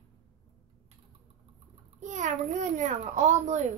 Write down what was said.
Yeah, we're good now. We're all blue.